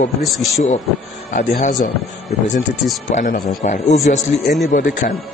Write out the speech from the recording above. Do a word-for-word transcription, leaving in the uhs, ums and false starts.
Bobrisky show up at the House of Representatives panel of inquiry. Obviously, anybody can.